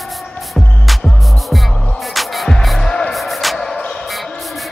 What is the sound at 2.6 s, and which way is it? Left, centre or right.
Music, centre.